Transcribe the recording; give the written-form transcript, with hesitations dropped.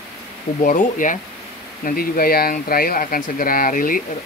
Kuboru ya. Nanti juga yang trail akan segera rilis.